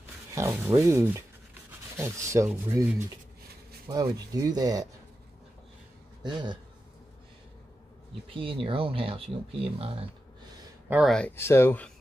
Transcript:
How rude. That's so rude. Why would you do that? Ugh. You pee in your own house. You don't pee in mine. All right, so